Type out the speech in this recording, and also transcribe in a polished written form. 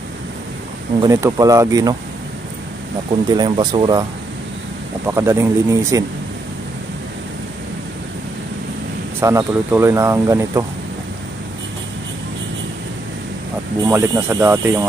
Kung ganito palagi, no, na kunti lang yung basura, napakadaling linisin. Sana tuloy-tuloy na ang ganito at bumalik na sa dati yung